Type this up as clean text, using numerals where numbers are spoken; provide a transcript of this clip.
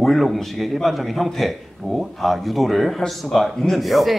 오일러 공식의 일반적인 형태로 다 유도를 할 수가 있는데요.